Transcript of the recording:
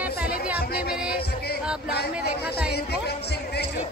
पहले भी आपने मेरे ब्लॉग में देखा था इनको।